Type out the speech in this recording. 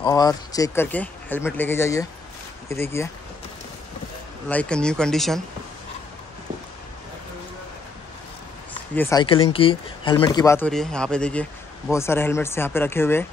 और चेक करके हेलमेट लेके जाइए। ये देखिए like a new condition. ये साइकिलिंग की हेलमेट की बात हो रही है। यहाँ पे देखिए बहुत सारे हेलमेट्स यहाँ पे रखे हुए हैं।